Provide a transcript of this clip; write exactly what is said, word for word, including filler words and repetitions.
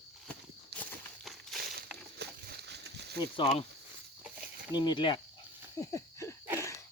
มีดสอง นี่มีดแรก